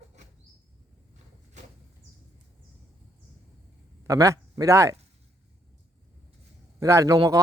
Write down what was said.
ทำไหมไม่ได้ ไม่ได้ลงมาก่อน